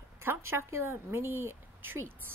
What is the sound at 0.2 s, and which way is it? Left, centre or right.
Speech, right.